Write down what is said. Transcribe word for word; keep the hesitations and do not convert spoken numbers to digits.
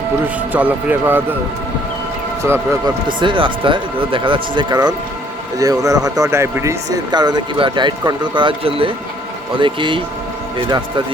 পুরুষ চলাফেরা করা চলাফেরা করতেছে রাস্তায়। তো দেখা যাচ্ছে যে কারণ যে ওনারা হয়তো ডায়াবেটিসের কারণে কিংবা ডায়েট কন্ট্রোল করার জন্যে অনেকেই এই রাস্তা দিয়ে।